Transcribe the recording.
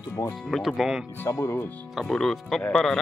Muito bom esse limão. Muito bom. E saboroso. Saboroso. Vamos para.